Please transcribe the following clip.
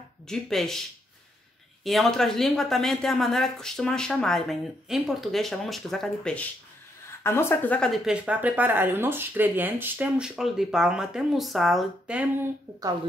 De peixe. E em outras línguas também tem a maneira que costumam chamar, mas em português chamamos quizaca de peixe. A nossa quizaca de peixe, para preparar os nossos ingredientes, temos óleo de palma, temos sal, temos o caldo.